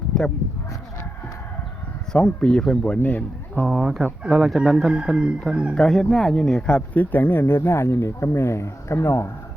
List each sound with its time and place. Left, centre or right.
0.1 s speech: centre
2.1 s speech: centre
3.7 s speech: centre
5.7 s speech: centre; by 9.3 s left